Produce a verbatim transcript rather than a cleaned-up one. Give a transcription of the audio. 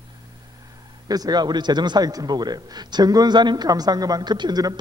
그래서 제가 우리 재정사역팀 보고 그래요. 정권사님 감사헌금한 그 편지는.